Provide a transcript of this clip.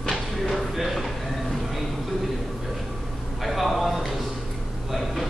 Two different fish, and I mean completely different fish. I caught one that was like looked